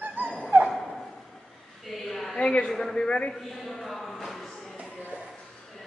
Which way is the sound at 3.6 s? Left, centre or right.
Centre.